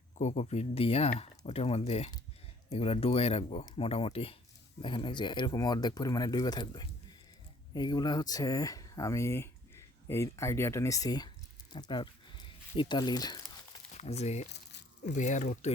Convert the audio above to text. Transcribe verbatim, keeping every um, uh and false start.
Cocopeat দিয়া ওটার মধ্যে এগুলো ডুবাই রাখবো। মোটামুটি দেখেন এই যে এরকম অর্ধেক পরিমাণে ডুবে থাকবে। এইগুলা হচ্ছে আমি এই আইডিয়াটা নিচ্ছি আপনার ইতালির যে বেয়ার রোড।